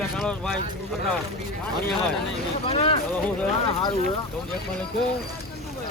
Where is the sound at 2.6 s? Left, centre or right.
Centre.